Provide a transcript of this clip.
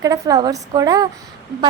ఇక్కడ ఫ్లవర్స్ కూడా.